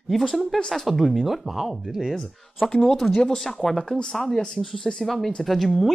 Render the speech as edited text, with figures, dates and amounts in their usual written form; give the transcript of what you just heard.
E você não percebe, você fala, dormir normal, beleza. Só que no outro dia você acorda cansado e assim sucessivamente. Você precisa de